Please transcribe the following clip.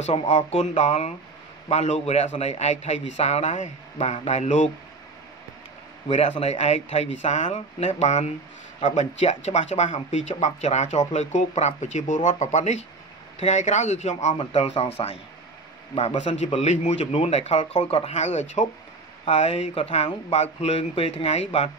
សូមអរគុណដល់បាទលោកវរៈសេនីយ៍ឯកថៃវិសាលដែរ បាទ ដែលលោកវរៈសេនីយ៍ឯកថៃវិសាលនេះបានបញ្ជាក់ច្បាស់ច្បាស់អំពីច្បាប់ចរាចរណ៍ផ្លូវគោកប្រាប់ប្រជាពលរដ្ឋប៉ុណ្នេះ ថ្ងៃក្រោយគឺខ្ញុំអស់មន្ទិលសង្ស័យ។ បាទ បើសិនជាប៉ូលីសមួយចំនួនដែលខលខូច គាត់ហៅឲ្យឈប់ ហើយគាត់ថាបើកភ្លើងពេលថ្ងៃ បាទ។